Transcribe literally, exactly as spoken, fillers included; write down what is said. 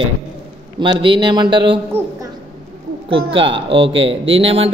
మరి దీన్ని ఏమంటారు? కుక్క. కుక్క. ఓకే, దీన్ని ఏమంటారు?